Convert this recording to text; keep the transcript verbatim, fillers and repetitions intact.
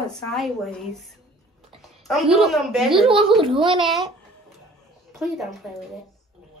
Sideways. I'm doing You the, them better. You the one who doing that. Please don't play with it.